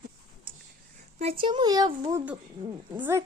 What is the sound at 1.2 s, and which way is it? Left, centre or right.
A child's voice, right.